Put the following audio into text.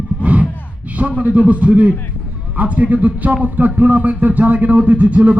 সম্মানিত উপস্থিতি, আজকে কিন্তু চমৎকার টুর্নামেন্টের যারা কিনা অতিথি ছিল।